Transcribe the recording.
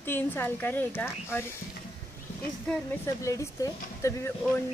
3 साल का रहेगा और इस घर में सब लेडीज थे, तभी वो।